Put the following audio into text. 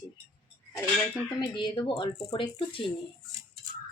আর এবার কিন্তু আমি দিয়ে দেবো অল্প করে একটু চিনি।